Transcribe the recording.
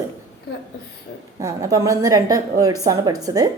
അപ്പോൾ നമ്മളിന്ന് രണ്ട് വേർഡ്സാണ് പഠിച്ചത്.